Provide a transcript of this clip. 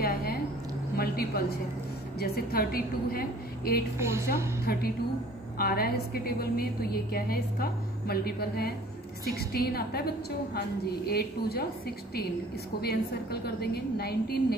क्या है, मल्टीपल्स है। जैसे 32 है, 8 4 जा 32 आ रहा है इसके टेबल में, तो ये क्या है, इसका मल्टीपल है। 16 आता है बच्चों, हाँ जी, 8 2 जा 16, इसको भी एनसर्कल कर देंगे। 19।